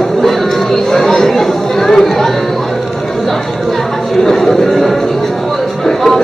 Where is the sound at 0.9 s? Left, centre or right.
Centre.